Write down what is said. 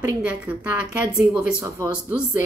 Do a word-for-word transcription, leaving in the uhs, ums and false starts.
Aprender a cantar, quer desenvolver sua voz do zero.